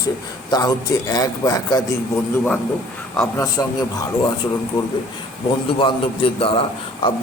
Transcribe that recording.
তা হচ্ছে এক বা একাধিক বন্ধুবান্ধব আপনার সঙ্গে ভালো আচরণ করবে। বন্ধুবান্ধবদের দ্বারা আপনি।